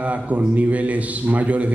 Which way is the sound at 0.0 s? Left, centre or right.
Right.